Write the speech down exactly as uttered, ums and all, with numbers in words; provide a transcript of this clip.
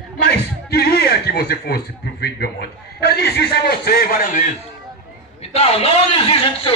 Mas queria que você fosse prefeito de Belmonte. Eu disse isso a você várias vezes. Então, não desista de seu.